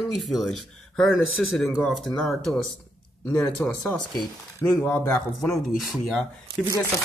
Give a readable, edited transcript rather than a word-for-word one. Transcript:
Leaf Village. Her and her sister then go off to Naruto and Minato and Sasuke. Meanwhile, back with one of the Uchiha, he begins to